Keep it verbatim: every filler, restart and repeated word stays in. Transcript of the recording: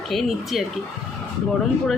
খেয়ে নিচ্ছি আর কি, গরম পড়েছে।